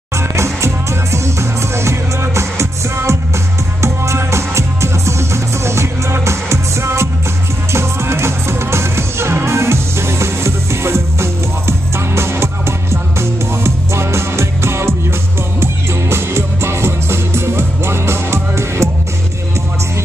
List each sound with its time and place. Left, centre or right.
0.4 s music: right